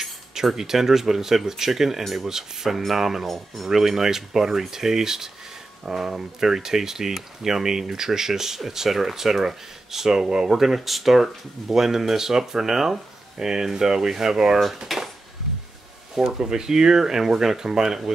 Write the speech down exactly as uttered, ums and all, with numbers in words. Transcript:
turkey tenders, but instead with chicken, and it was phenomenal. Really nice buttery taste, um, very tasty, yummy, nutritious, et cetera, et cetera. So uh, we're gonna start blending this up for now, and uh, we have our pork over here, and we're gonna combine it with